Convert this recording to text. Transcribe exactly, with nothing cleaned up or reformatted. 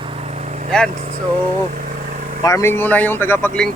Yan, so farming muna yung tagapagling.